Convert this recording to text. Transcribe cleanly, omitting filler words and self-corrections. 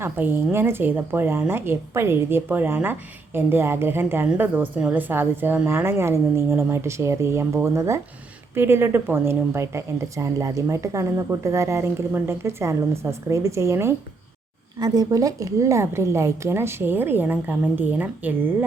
അപ്പോൾ എങ്ങനെ ചെയ്തപ്പോഴാണ്, എപ്പോഴെഴുതിയപ്പോഴാണ് എന്റെ ആഗ്രഹം 2 ദിവസത്തിനുള്ളിൽ സാധിച്ചതെന്നാണ് ഞാനിന്ന് നിങ്ങളുമായിട്ട് ഷെയർ ചെയ്യാൻ പോകുന്നത്. വീഡിയോയിലോട്ട് പോകുന്നതിന് മുമ്പായിട്ട് എന്റെ ചാനൽ ആദ്യമായിട്ട് കാണുന്ന കൂട്ടുകാരാരെങ്കിലും ഉണ്ടെങ്കിൽ ചാനലൊന്ന് സബ്സ്ക്രൈബ് ചെയ്യണേ. അതേപോലെ എല്ലാവരും ലൈക്ക് ചെയ്യണം, ഷെയർ ചെയ്യണം, കമൻറ്റ് ചെയ്യണം.